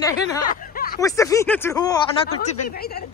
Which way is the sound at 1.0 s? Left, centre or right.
Centre.